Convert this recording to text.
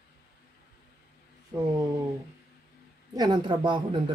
So, yan ang trabaho ng